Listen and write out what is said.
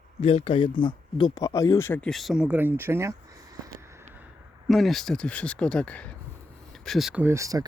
Wielka jedna dupa, a już jakieś są ograniczenia. No niestety wszystko jest tak.